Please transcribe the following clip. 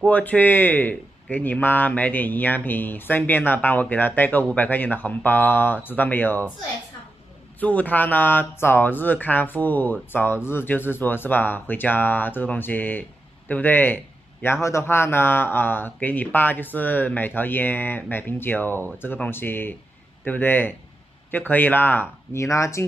过去给你妈买点营养品，顺便呢帮我给她带个500块钱的红包，知道没有？这也差不多。祝她呢早日康复，早日就是说是吧，回家这个东西，对不对？然后的话呢，给你爸就是买条烟，买瓶酒，这个东西，对不对？就可以啦。你呢尽。